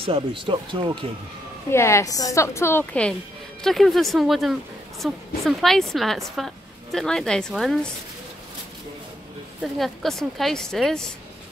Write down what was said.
Sabby, stop talking. Yes, stop talking. I was looking for some wooden, some placemats, but I don't like those ones. I've got some coasters.